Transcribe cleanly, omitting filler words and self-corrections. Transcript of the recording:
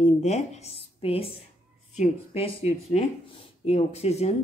In their space suit. Space suits में ये oxygen.